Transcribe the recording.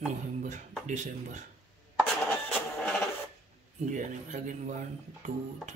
November, December, January, again 1 2.